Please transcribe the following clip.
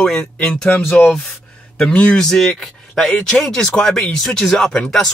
In terms of the music, like it changes quite a bit. He switches it up, and that's